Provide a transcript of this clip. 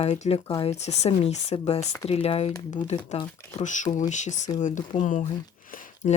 Лякаються, самі себе стріляють, буде так. Прошу вищі сили допомоги. Для